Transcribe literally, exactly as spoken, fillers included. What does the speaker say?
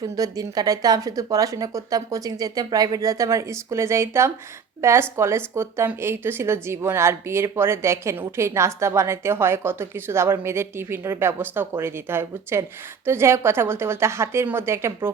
সুন্দর দিন কাটাইতাম, শুধু পড়াশোনা করতাম, কোচিং যেতাম, প্রাইভেট যেতাম আর স্কুলে যাইতাম, ব্যাস কলেজ করতাম, এই তো ছিল জীবন। আর বিয়ের পরে দেখেন উঠেই নাস্তা বানাইতে হয়, কত কিছু, আবার মেয়েদের টিফিনের ব্যবস্থাও করে দিতে হয়, বুঝছেন তো। যাই হোক, কথা বলতে বলতে হাতের মধ্যে একটা।